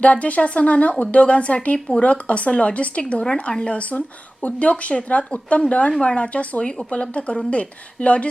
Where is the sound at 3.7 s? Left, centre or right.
Left.